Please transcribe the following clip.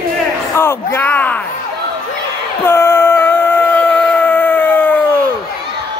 Oh, God! Boo!